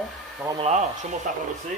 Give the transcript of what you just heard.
Então vamos lá, ó. Deixa eu mostrar pra vocês.